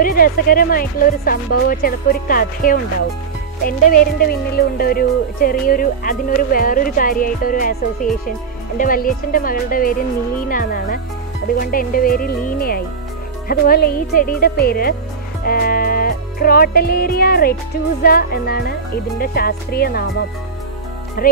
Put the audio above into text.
ഒരു രസകരമായിട്ടുള്ള ഒരു സംഭവമോ ചിലപ്പോൾ ഒരു കഥയോ ഉണ്ടാവും. എന്റെ പേരിന്റെ പിന്നിലുണ്ട് ഒരു ചെറിയൊരു, അതിനൊരു വേറൊരു കാര്യമായിട്ടൊരു അസോസിയേഷൻ. എന്റെ വല്യച്ഛന്റെ മകളുടെ പേര് നിലീന എന്നാണ്, അതുകൊണ്ട് എന്റെ പേര് ലീനയായി. അതുപോലെ ഈ ചെടിയുടെ പേര് ക്രോട്ടലേറിയ റെറ്റൂസ എന്നാണ് ഇതിന്റെ ശാസ്ത്രീയ നാമം.